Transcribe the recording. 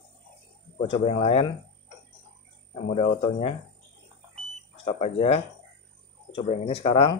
Gue coba yang lain, yang mode autonya. Stop aja. Gue coba yang ini sekarang.